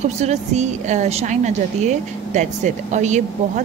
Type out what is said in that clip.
खूबसूरत सी शाइन आ जाती है, that's it. और ये बहुत।